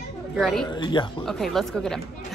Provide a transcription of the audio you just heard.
You ready? Yeah. Okay, let's go get him.